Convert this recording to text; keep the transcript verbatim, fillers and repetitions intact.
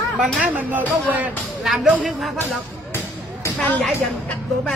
Mình nói mình người có quyền làm đúng hiến pháp pháp luật. Mấy anh giải trình cách của mấy.